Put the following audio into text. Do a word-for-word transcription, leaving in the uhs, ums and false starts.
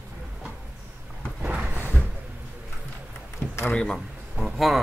I'm gonna get my. Hold on.